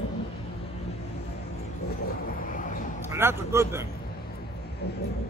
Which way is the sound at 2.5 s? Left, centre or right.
Left.